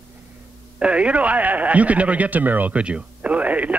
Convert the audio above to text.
You know, you could never get to Merrill, could you?